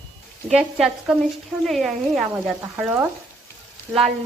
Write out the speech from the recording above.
गॅसच्याच कमीच ठेवलेली आहे. यामध्ये आता हळद, लाल.